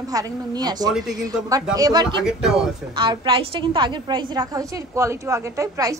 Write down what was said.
ভাইরা কিন্তু নিয়ে আসে। কোয়ালিটি কিন্তু বাট এবার কিন্তু আর প্রাইসটা কিন্তু আগের প্রাইস রাখা হয়েছে, কোয়ালিটিও আগেরটাই, প্রাইস।